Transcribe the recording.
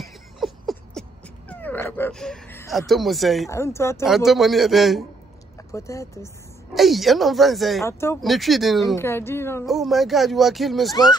Atomo sɛn? Atomo ne yɛ dɛn? Potatoes. Ei, ɛno mfrɛ sɛ. Atomo. Ne twi din no. Nkradi no. Oh my God, you are killing me. Stop.